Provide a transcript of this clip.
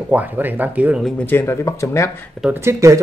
Quả thì có thể đăng ký ở đường link bên trên ravidbox.net. Tôi đã thiết kế cho.